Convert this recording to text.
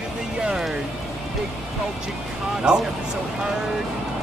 In the yard. Big bulging cocks No? ever so hard.